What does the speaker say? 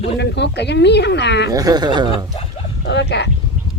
บุญเดือนหกก็ยังมีทั้งหน้า เพราะว่าก็